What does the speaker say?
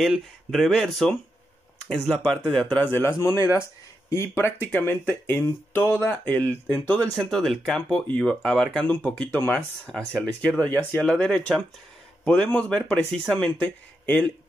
El reverso es la parte de atrás de las monedas y prácticamente en todo el centro del campo y abarcando un poquito más hacia la izquierda y hacia la derecha, podemos ver precisamente el